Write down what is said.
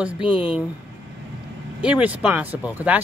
Was being irresponsible, because I